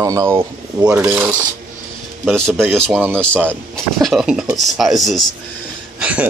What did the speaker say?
Don't know what it is, but it's the biggest one on this side. I don't know what sizes.